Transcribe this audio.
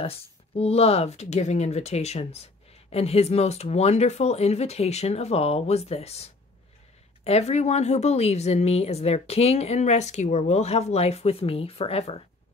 Loved giving invitations, and his most wonderful invitation of all was this: "Everyone who believes in me as their king and rescuer will have life with me forever."